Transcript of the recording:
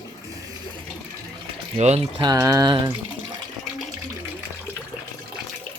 연탄.